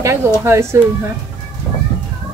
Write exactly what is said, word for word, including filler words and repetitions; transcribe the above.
Cá rô hơi xương hả?